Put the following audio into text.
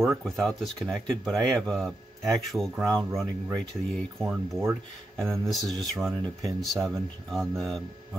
Work without this connected, but I have a actual ground running right to the Acorn board, and then this is just running a pin 7 on the